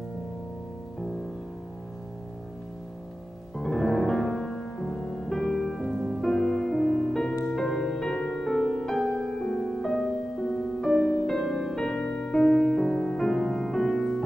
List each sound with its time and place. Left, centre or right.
3.5 s music: centre
6.2 s music: centre